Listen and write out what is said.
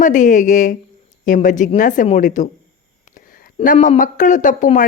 ನೆಮ್ಮದಿ ಹೇಗೆ ಎಂಬ ಜಿಜ್ಞಾಸೆ ಮೂಡಿತು. ನಮ್ಮ ಮಕ್ಕಳು ತಪ್ಪು.